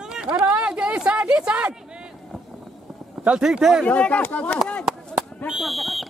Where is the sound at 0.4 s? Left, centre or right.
Centre.